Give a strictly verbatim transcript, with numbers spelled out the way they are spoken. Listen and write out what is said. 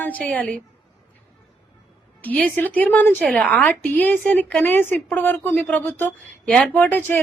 చేయాలి, టీఏసీలో తీర్మానం చేయాలి. ఆ టీఏసీని కనీసం ఇప్పటి వరకు మీ ప్రభుత్వం ఏర్పాటే చేయలేదు.